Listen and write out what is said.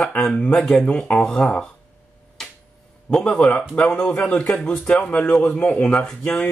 Un Maganon en rare. Bon bah voilà, bah on a ouvert nos 4 boosters, malheureusement on n'a rien